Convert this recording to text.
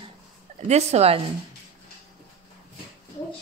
This one.